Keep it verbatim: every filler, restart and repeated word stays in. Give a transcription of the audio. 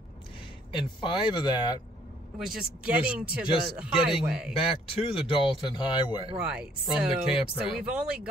And five of that was just getting to just the highway. Getting back to the Dalton Highway. Right. so, From the campground. So we've only